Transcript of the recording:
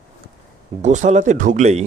গোশালাতে ঢুকলেই